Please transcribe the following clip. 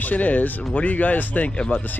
Question is, what do you guys think about the